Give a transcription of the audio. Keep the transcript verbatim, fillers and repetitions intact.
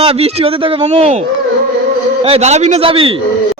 বৃষ্টি হতে থাকবে মামু। এই দাঁড়াবি না যাবি?